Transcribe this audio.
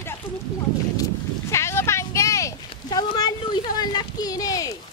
Dak perempuan. Cara panggil. Cara malu seorang lelaki ni.